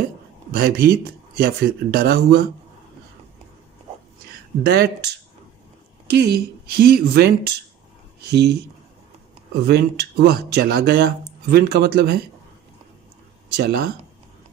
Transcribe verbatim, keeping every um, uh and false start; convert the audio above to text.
भयभीत या फिर डरा हुआ। दैट कि he went, he went वह चला गया। वेंट का मतलब है चला।